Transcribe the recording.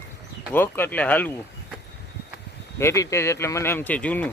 Walk એટલે હાલવું, heritage એટલે મને એમ છે જૂનું.